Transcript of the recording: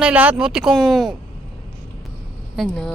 Na lahat, buti kung Ano?